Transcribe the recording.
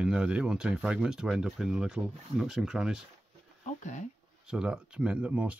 In there, they didn't want any fragments to end up in the little nooks and crannies. Okay. So that meant that most